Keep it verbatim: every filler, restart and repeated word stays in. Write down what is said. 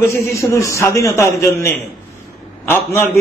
ভালোবেসেছি শুধু স্বাধীনতার জন্যে। আপনার।